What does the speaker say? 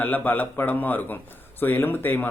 நல்லா பலப்படமாக இருக்கும். ஸோ எலும்பு தேய்மானம்.